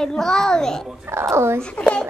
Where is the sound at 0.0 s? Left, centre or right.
Centre.